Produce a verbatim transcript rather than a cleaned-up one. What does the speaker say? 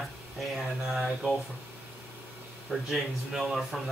And uh, goal for, for James Milner from